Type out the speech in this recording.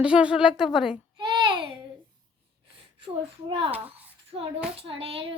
শ্বশুর লাগতে পারে। হ্যাঁ, শ্বশুরা সরো।